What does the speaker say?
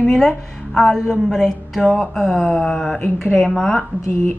Simile all'ombretto in crema di